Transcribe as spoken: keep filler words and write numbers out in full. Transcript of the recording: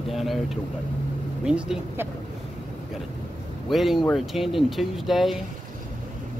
Down there till what, Wednesday? Yep. Got a wedding we're attending Tuesday.